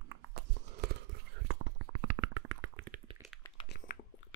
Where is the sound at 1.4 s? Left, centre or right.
Right.